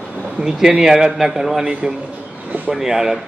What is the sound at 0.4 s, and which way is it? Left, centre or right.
A man's voice, centre.